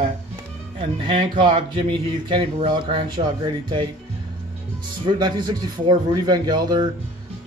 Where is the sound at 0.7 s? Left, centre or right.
Right.